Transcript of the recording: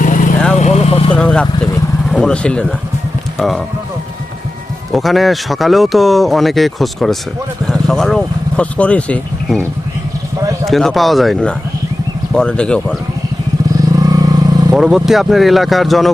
হ্যাঁ, ওখানে খোঁজ করে আমি রাখতে হবে, ওখানে ছিল না। ও। ওখানে সকালেও তো অনেকে খোঁজ করেছে। হ্যাঁ, সকালেও খোঁজ করেছি। কিন্তু পাওয়া যায়নি। না, পরে দেখে ওখানে। পরবর্তী আপনার এলাকার জন।